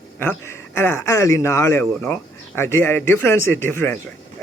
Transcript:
နော်အဲ့ဒါလေးနားလဲပေါ့နော်အဲ difference is difference ပဲ။